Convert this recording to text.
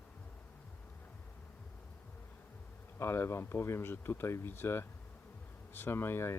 Ale wam powiem, że tutaj widzę same.